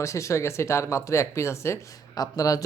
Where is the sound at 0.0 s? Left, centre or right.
Left.